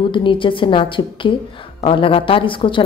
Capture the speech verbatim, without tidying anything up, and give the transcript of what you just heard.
दूध नीचे से ना चिपके और लगातार इसको चला।